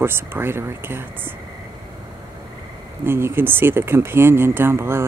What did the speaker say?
Course, the brighter it gets. And then you can see the companion down below.